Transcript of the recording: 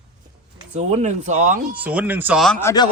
012 012เอาเดี๋ยว